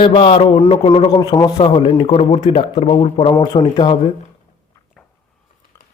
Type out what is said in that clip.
বা আরও অন্য কোনো রকম সমস্যা হলে নিকটবর্তী ডাক্তারবাবুর পরামর্শ নিতে হবে।